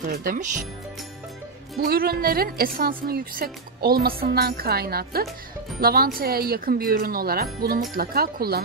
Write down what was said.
Demiş. Bu ürünlerin esansının yüksek olmasından kaynaklı lavantaya yakın bir ürün olarak bunu mutlaka kullanın.